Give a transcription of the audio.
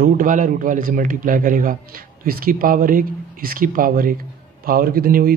Root वाला root वाले से मल्टीप्लाई करेगा, तो इसकी पावर एक, इसकी पावर एक, पावर कितनी हुई?